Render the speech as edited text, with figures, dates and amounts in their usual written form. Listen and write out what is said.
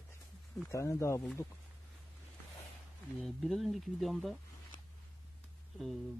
Bir tane daha bulduk. Biraz önceki videomda.